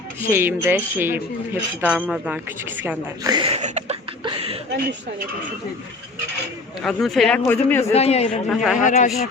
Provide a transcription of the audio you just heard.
Şeyim de şeyim. Hepsi darmadağın. Küçük İskender. Ben de 3 tane yapmışım. Adını Feriha koydum yazıyordum. Bizden yayılır Ha, dünyaya. Her Ferhat'mış. ağacın.